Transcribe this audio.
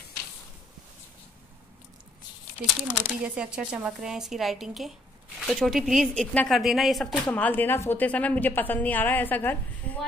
देखिए मोती जैसे अक्षर चमक रहे हैं इसकी राइटिंग के। तो छोटी प्लीज़ इतना कर देना, ये सब कुछ संभाल देना सोते समय, मुझे पसंद नहीं आ रहा है ऐसा घर।